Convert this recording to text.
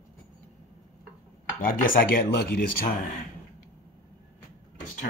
I guess I got lucky this time. It's turned.